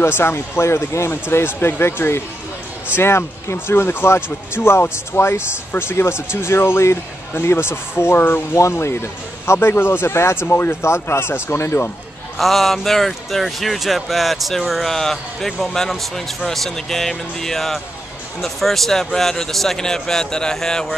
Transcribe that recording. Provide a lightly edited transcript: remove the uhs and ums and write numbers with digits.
U.S. Army Player of the Game in today's big victory. Sam came through in the clutch with 2 outs twice. First to give us a 2-0 lead, then to give us a 4-1 lead. How big were those at-bats, and what were your thought process going into them? They were huge at-bats. They were big momentum swings for us in the game. In the first at-bat or the second at-bat that I had, where